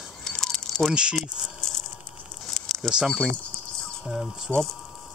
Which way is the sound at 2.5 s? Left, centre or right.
Centre.